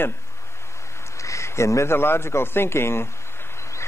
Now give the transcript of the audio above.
In mythological thinking,